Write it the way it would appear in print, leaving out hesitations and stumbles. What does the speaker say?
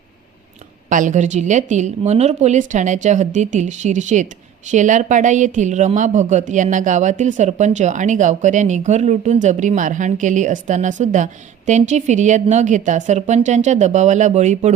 पालघर जिल्ह्यातील मनोर पोलीस ठाण्याच्या हद्दीतील शिरशेत शेलारपाडा येथील रमा भगत यांना गावातील सरपंच आणि गावकऱ्यांनी घर लुटून जबरी मारहाण केली असताना सुद्धा त्यांची फिर्याद न घेता सरपंचांच्या दबावाला बळी पडून.